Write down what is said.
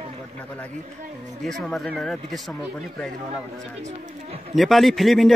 गरिदिनको लागि देशमा मात्रै नभएर विदेशसम्म पनि पुर्याइदिनु होला भन्न चाहन्छु। नेपाली फिल्म।